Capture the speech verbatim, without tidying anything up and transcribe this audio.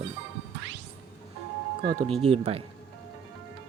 ก็ตัวนี้ยืนไป